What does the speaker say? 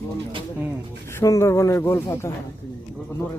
সুন্দরবনের গোলপাতা।